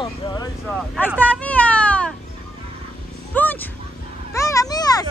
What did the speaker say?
Ahí está, Mía. Punch. Pega, Mía.